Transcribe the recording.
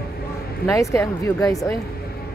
Nice kay ang view, guys, oy.